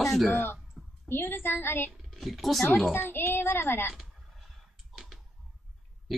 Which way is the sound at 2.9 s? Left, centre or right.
Left.